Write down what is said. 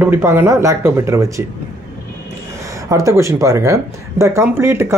கண்டுபிடிப்பாங்கன்னா lactometer வச்சு. அடுத்த question பாருங்கள். The complete